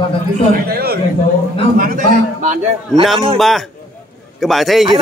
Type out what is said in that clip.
5-3. Các bạn thấy.